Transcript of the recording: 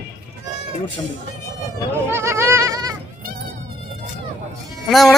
அண்ணா.